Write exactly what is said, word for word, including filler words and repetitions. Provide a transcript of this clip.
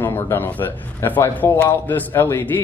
When we're done with it. If I pull out this L E D,